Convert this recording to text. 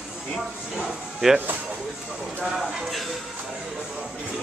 Yeah.